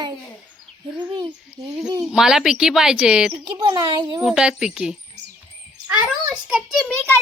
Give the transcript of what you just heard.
हिरवी हिरवी. मला पिकी पाहिजेत. पिकी पण आहे. कुठं आहेत पिकी? आरुष, कच्ची मी.